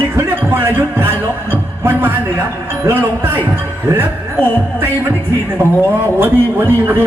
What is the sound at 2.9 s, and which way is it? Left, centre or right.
Speech, right.